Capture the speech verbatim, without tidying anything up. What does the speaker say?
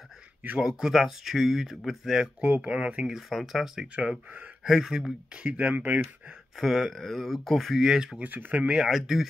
He's got a good attitude with their club, and I think it's fantastic. So hopefully we keep them both for a good few years, because for me, I do.